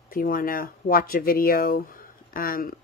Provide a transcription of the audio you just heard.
If you want to watch a video.